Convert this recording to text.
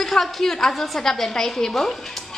Look how cute Azhul set up the entire table.